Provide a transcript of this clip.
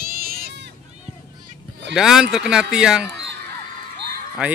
Dan terkena tiang.